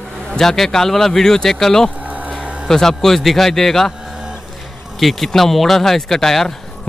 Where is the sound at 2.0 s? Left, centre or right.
Right.